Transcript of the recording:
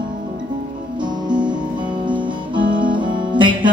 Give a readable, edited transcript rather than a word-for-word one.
Tem